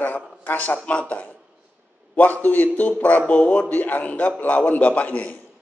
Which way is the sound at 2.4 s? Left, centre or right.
Left.